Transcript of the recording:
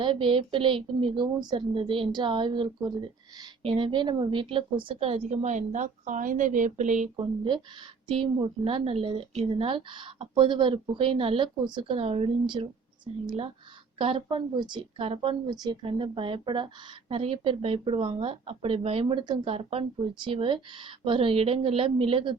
வேப்பிலைக்கு மிகவும் சிறந்தது என்று ஆய்வுகள் கூறுது. எனவே நம்ம வீட்டில் கொசுக்கள் அதிகமாக இருந்தால் காய்ந்த வேப்பிலையை கொண்டு தீ மூட்டினா நல்லது. இதனால் அப்போது வரும் புகையினால கொசுக்கள் அழிஞ்சிரும். சரிங்களா? கரப்பான் பூச்சி. கரப்பான் பூச்சியை கண்டு நிறைய பேர் பயப்படுவாங்க. அப்படி பயமுறுத்தும் கரப்பான் பூச்சி வரும் இடங்களில் மிளகு.